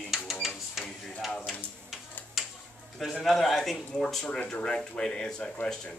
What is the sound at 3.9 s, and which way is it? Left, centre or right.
Speech, centre.